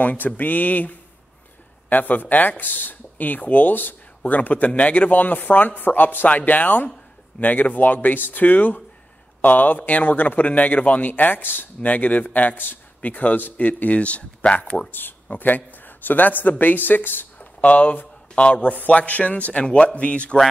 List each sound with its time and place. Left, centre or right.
0.0 s speech: left
11.9 s a man's voice: left
14.9 s speech: left
17.4 s a sound: left
18.3 s a man's voice: left
18.6 s a man's voice: left
19.6 s speech: left